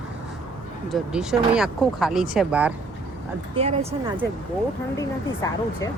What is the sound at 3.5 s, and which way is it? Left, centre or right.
Speech, centre.